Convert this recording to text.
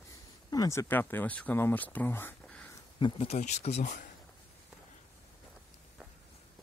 Ну, це п'ятий Васюка номер справа. Не пам'ятаю, чи сказав.